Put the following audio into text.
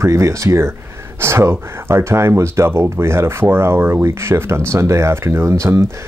Previous year. So our time was doubled. We had a 4-hour-a-week shift on Sunday afternoons, and